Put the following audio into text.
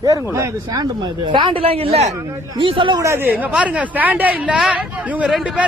ஏறுங்க. இது ஸ்டாண்டுமா இது? ஸ்டாண்ட் எல்லாம் இல்ல, நீ சொல்லக்கூடாது. இங்க பாருங்க, ஸ்டாண்டே இல்ல. இவங்க ரெண்டு பேர்.